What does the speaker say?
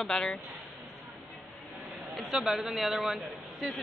Better. It's still better than the other one. Seriously.